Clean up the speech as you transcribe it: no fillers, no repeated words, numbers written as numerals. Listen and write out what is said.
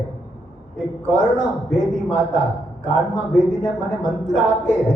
એ કર્ણ ભેદી માતા, કાનમાં ભેદીને મને મંત્ર આપે.